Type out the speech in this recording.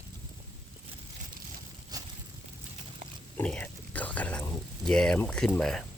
เนี่ยก็กำลังแย้มขึ้นมา